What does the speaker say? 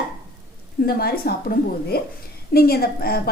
இந்த மாதிரி சாப்பிடும்போது நீங்கள் இந்த